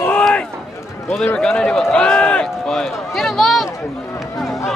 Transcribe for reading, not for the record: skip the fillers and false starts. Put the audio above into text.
Well, they were gonna do it last night, but... Get along!